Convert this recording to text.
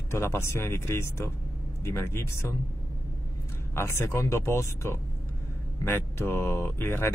La Passione di Cristo di Mel Gibson. Al secondo posto metto Il Re.